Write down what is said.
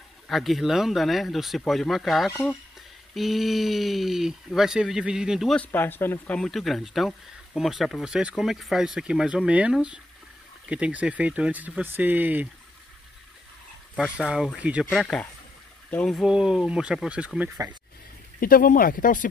A guirlanda, né, do cipó de macaco. E vai ser dividido em duas partes para não ficar muito grande. Então, vou mostrar para vocês como é que faz isso aqui mais ou menos, que tem que ser feito antes de você passar a orquídea para cá. Então, vou mostrar para vocês como é que faz. Então vamos lá, aqui tá o